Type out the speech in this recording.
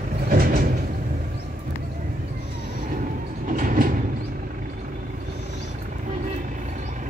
(no speech)